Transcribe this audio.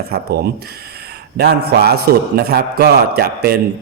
นะครับผม ด้านขวาสุดนะครับก็จะเป็น